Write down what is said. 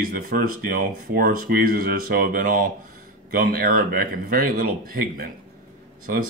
The first, 4 squeezes or so have been all gum arabic and very little pigment. So let's